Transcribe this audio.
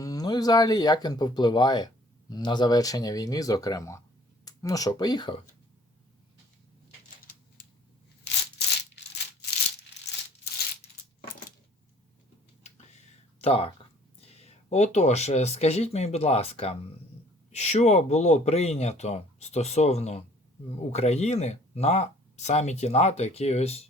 Ну і взагалі, як він повпливає на завершення війни, зокрема. Ну що, поїхали? Так. Отож, скажіть мені, будь ласка, що було прийнято стосовно України на саміті НАТО, який ось